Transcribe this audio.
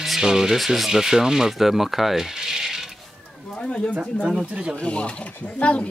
So this is the film of the Mokai.